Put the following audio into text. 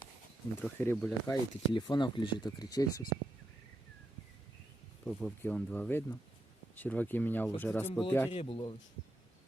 Він трохи рибу лякає, то телефона включить, то кричить щось. Поплавки он два видно. Черваки міняв вже раз по 5. Рибу ловиш.